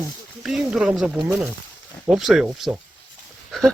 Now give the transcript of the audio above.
삥 돌아가면서 보면은 없어요, 없어.